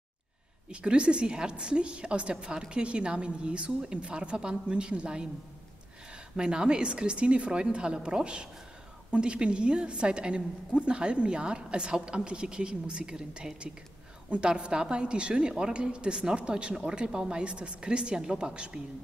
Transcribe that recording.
Ich grüße Sie herzlich aus der Pfarrkirche Namen Jesu im Pfarrverband München-Laim. Mein Name ist Christine Freudenthaler-Brosch und ich bin hier seit einem guten halben Jahr als hauptamtliche Kirchenmusikerin tätig und darf dabei die schöne Orgel des norddeutschen Orgelbaumeisters Christian Loback spielen.